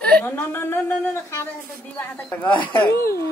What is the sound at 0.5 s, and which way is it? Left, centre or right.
Speech, left.